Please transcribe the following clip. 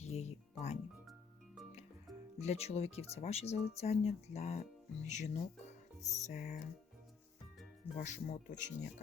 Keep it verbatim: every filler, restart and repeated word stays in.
Цієї пані. Для чоловіків це ваші залицяння, для жінок це в вашому оточенні.